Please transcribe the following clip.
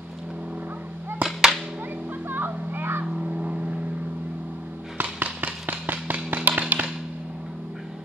Pass auf, her!